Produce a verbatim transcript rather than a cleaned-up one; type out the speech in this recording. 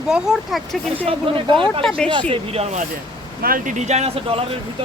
বহর থাকছে কিন্তু এগুলো বহরটা বেশি। ভিডিওর মাঝে মাল্টি ডিজাইন আছে ডলারের ভিতর।